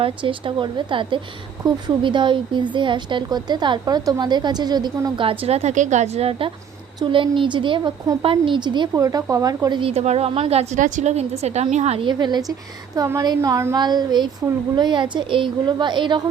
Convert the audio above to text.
চেষ্টা করবে, তাতে খুব সুবিধা হয় পিন্স দিয়ে হেয়ারস্টাইল করতে। তারপরে তোমাদের কাছে যদি কোনো গাজরা থাকে, গাজরাটা চুলের নিচ দিয়ে বা খোঁপার নিচ দিয়ে পুরোটা কভার করে দিতে পারো। আমার গাজরা ছিল কিন্তু সেটা আমি হারিয়ে ফেলেছি, তো আমার এই নর্মাল এই ফুলগুলোই আছে, এইগুলো বা এইরকম।